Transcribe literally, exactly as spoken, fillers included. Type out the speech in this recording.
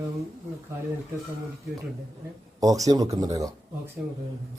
കാല് നിലത്ത് വെക്കാൻ വേണ്ടിയിട്ട് പോയിട്ടുണ്ട്. ഓക്സിജൻ വെക്കുന്നുണ്ടായിരുന്നോ? ഓക്സിജൻ വെക്കുന്നുണ്ട്.